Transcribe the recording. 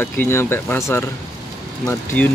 Lagi nyampe pasar Madiun.